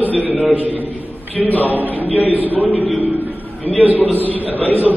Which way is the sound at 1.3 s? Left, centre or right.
Left.